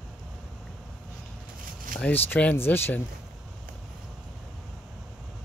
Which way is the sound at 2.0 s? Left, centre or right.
Left.